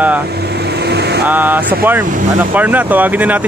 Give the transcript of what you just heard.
Sa farm. Ano farm na? Tawagin na natin.